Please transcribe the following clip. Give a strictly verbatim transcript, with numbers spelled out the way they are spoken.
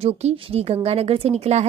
जो कि श्री गंगानगर से निकला है।